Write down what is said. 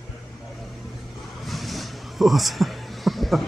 Вот.